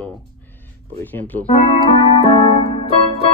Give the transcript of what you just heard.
Por ejemplo.